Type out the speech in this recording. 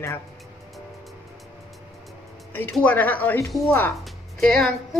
นะครับ ให้ทั่วนะฮะเอาให้ทั่วโอเคยัง